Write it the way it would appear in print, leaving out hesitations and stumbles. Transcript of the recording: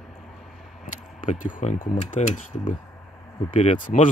Потихоньку мотает, чтобы упереться. Может,